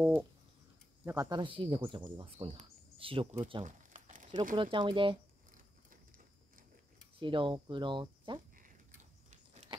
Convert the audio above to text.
なんか新しい猫ちゃんおります、こんな。白黒ちゃん。白黒ちゃんおいで。白黒ちゃん。